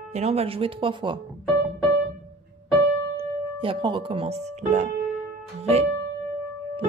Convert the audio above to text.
Et là, on va le jouer trois fois. Et après, on recommence. La, Ré,